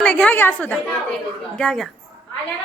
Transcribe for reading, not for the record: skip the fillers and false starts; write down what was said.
नाही, घ्या घ्या, असू द्या, घ्या घ्या.